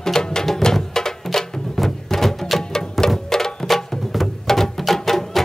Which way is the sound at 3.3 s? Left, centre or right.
Centre.